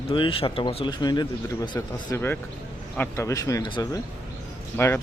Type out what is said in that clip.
2 7টা 45 মিনিটে, দেবদারু বাসের তাসরিফ 1 8টা 20 মিনিটে ছাড়বে।